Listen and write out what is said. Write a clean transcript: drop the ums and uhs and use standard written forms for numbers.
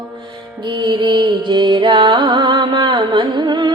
ಗಿರಿಜೆ Rama.